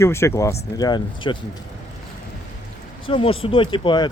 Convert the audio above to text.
Вообще классный, реально, четенький. Все, можешь сюда, типа,